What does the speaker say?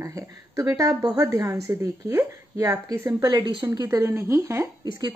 है। तो बेटा आप बहुत ध्यान से देखिए, ये आपकी सिंपल एडिशन की तरह नहीं है, इसके।